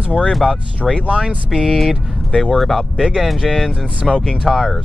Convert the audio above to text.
Worry about straight line speed, they worry about big engines and smoking tires.